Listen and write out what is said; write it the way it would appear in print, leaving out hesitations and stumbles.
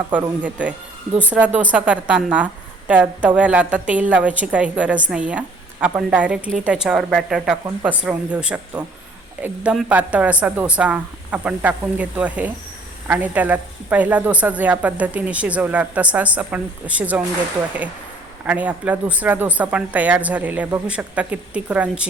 करून घेतो आहे. दुसरा डोसा करताना त्या तव्याला आता तेल लावायची काही गरज नाही आहे. आपण डायरेक्टली त्याच्यावर बॅटर टाकून पसरवून घेऊ शकतो. एकदम पातळ असा डोसा आपण टाकून घेतो आहे आणि त्याला पहिला डोसा ज्या पद्धतीने शिजवला तसाच आपण शिजवून घेतो आहे आणि आपला दुसरा डोसा पण तयार झालेला आहे. बघू शकता किती क्रंची.